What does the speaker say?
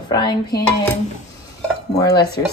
Frying pan, more or less your